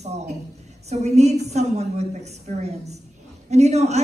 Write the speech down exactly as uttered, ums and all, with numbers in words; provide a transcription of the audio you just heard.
Solve. So we need someone with experience. And you know, I